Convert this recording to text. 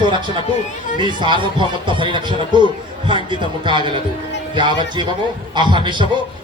రక్షణకు, మీ సార్వభౌమత్వ పరిరక్షణకు అంకితము కాగలదు. యావజ్జీవము అహర్నిశము.